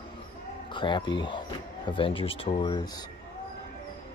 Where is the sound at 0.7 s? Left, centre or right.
Centre.